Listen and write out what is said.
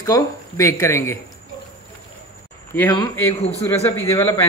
इसको बेक करेंगे। ये हम एक खूबसूरत सा पिज़्ज़े वाला पैन।